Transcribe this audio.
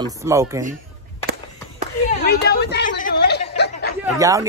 Smoking. Yeah. We know what they were doing. If y'all